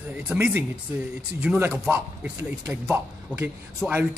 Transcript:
It's amazing. It's like a wow. It's like wow. Okay, so I will.